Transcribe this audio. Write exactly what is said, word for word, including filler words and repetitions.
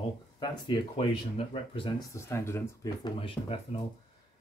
That's the equation that represents the standard enthalpy of formation of ethanol.